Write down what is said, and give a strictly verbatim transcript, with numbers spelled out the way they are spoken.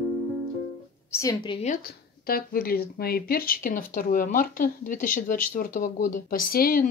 Всем привет! Так выглядят мои перчики на второе марта две тысячи двадцать четвёртого года. Посеяны.